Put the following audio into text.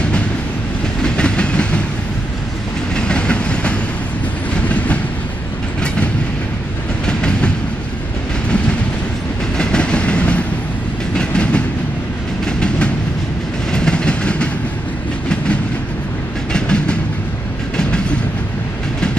(no speech)